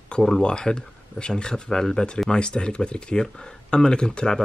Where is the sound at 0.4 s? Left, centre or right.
Left.